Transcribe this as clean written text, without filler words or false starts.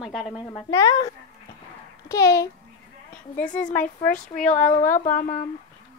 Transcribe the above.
My God, I made a mess. No. Okay. This is my first real LOL Bomb.